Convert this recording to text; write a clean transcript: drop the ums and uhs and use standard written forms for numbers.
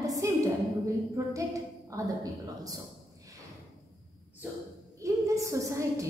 At the same time, we will protect other people also. So in this society,